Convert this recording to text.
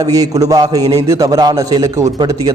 மாணவியை குழுவாக இணைந்து தவறான செயலுக்கு உட்படுத்திய.